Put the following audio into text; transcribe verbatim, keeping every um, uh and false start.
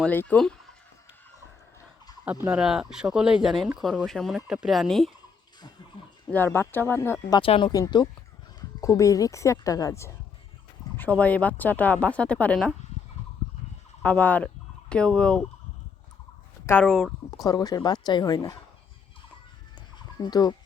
আলাইকুম। আপনারা সকলেই জানেন খরগোশ এমন একটা প্রাণী যার বাচ্চা বাঁচানো কিন্তু খুবই রিক্সি একটা কাজ। সবাই এই বাচ্চাটা বাঁচাতে পারে না, আবার কেউ কারোর খরগোশের বাচ্চাই হয় না। কিন্তু।